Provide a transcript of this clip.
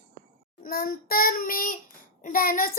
नंतर मी डायनोसॉर.